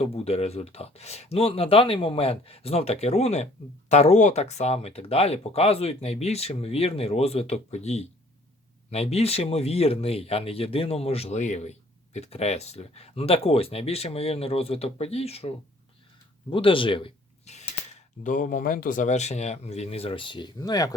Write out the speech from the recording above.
То буде результат. Ну, на даний момент, знов таки, руни, таро так само і так далі, показують найбільш ймовірний розвиток подій. Найбільш ймовірний, а не єдино можливий, підкреслюю. Ну так ось, найбільш ймовірний розвиток подій, що буде живий до моменту завершення війни з Росією. Ну, якось.